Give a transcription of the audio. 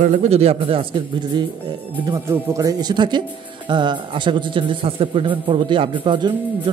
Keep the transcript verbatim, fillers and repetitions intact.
লাগবে। যদি আপনাদের আজকের ভিডিওটি বিন্দুমাত্র উপকারে এসে থাকে, আশা করছি চ্যানেলটি সাবস্ক্রাইব করে নেবেন পরবর্তী আপডেট পাওয়ার জন্য।